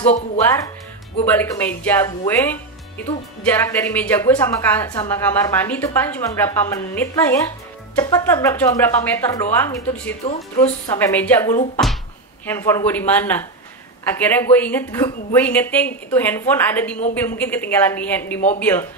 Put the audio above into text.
Gue keluar, gue balik ke meja gue. Itu jarak dari meja gue sama kamar mandi itu paling cuma berapa menit lah ya. Cepet lah, cuma berapa meter doang gitu di situ. Terus sampai meja gue lupa handphone gue di mana. Akhirnya gue ingetnya itu handphone ada di mobil, mungkin ketinggalan di mobil.